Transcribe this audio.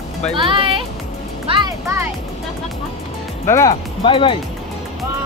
Bye bye. Bye bye. দাদা, bye bye.